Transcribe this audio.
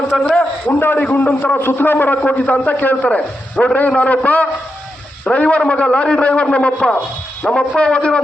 ಅಂತಂದ್ರೆ ಉಂಡಾಡಿ ಗುಂಡನ್ ತರ ಸುತ್ಕೊಂಬರಕ್ ಹೋಗಿದ್ದ ಅಂತ ಕೇಳ್ತಾರೆ. ನೋಡ್ರಿ, ನಾನೊಬ್ಬ ಡ್ರೈವರ್ ಮಗ, ಲಾರಿ ಡ್ರೈವರ್ ನಮ್ಮಪ್ಪ. ನಮ್ಮಪ್ಪ ಓದಿರೋ.